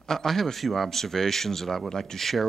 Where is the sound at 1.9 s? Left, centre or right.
Left.